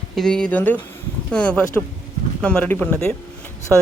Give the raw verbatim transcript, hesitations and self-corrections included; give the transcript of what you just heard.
இது இது வந்து ஃபஸ்ட்டு நம்ம ரெடி பண்ணது. ஸோ.